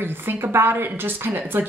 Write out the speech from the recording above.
You think about it, it just kind of, it's like